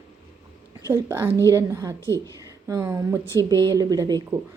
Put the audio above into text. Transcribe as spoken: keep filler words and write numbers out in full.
ಸ್ವಲ್ಪ ನೀರನ್ನು ಹಾಕಿ ಮುಚ್ಚಿ ಬೇಯಲು ಬಿಡಬೇಕು.